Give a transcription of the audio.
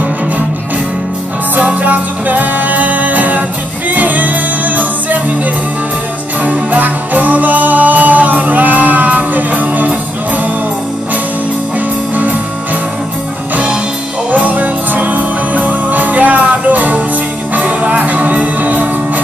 Sometimes a man can feel emptiness like a woman round him a soul. A woman too, God knows she can feel like this.